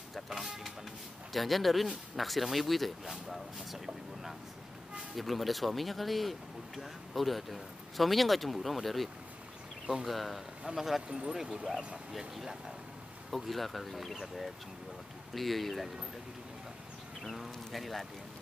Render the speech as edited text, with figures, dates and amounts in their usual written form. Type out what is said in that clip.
Kita tolong simpen. Jangan-jangan Darwin naksir sama ibu itu ya? Ya enggak lah, masa ibu-ibu naksir. Ya belum ada suaminya kali. Udah. Oh, udah ada. Suaminya nggak cemburu sama Darwin? Kok nggak? Nah, masalah cemburu ya bodo amat, dia gila kali. Oh, gila kali. Kalau kita kayak cemburu gitu. Iya. Udah gitu Pak. Oh. Yang diladenin.